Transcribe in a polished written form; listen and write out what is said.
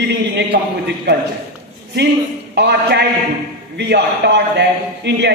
Living in a composite culture. Since our childhood, we are taught that India